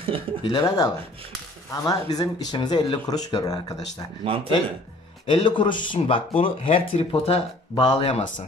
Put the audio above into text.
1 lira da var. Ama bizim işimize 50 kuruş görür arkadaşlar. Mantığı ne? 50 kuruş, şimdi bak bunu her tripoda bağlayamazsın.